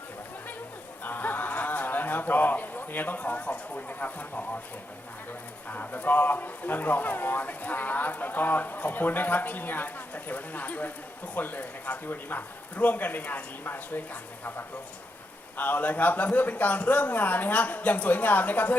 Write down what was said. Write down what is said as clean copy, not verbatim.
เขตวัฒนา นะครับผม ก็ยังไงต้องขอขอบคุณนะครับท่านผอเขตวัฒนาด้วยนะครับ แล้วก็ท่านรองผอนะครับ แล้วก็ขอบคุณนะครับทีมงานจากเขตวัฒนาด้วยทุกคนเลยนะครับ ที่วันนี้มาร่วมกันในงานนี้มาช่วยกันนะครับรักโลกของเราครับ เอาละครับ และเพื่อเป็นการเริ่มงานนะฮะอย่างสวยงามนะครับเพื่อ